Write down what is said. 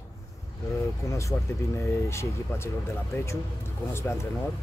Cunosc foarte bine și echipa celor de la Peciu, cunosc pe antrenor.